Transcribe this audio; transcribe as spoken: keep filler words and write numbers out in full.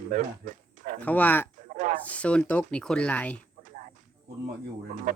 เขาว่าโซนตกนี่คนหลาย คนมาอยู่เลย.